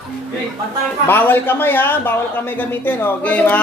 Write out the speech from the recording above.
Bawal kamay ha, bawal kamay gamitin. O, game ha.